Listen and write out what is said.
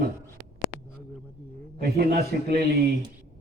कहीं ना शिकलेली.